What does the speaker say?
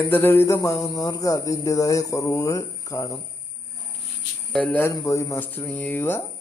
കേന്ദ്രവിഹിതമാകുന്നവർക്ക് അതിന്റെതായ കുറവുകൾ കാണും. എല്ലാവരും പോയി മസ്റ്ററിങ് ചെയ്യുക.